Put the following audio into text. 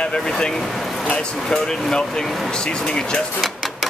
Have everything nice and coated and melting, your seasoning adjusted.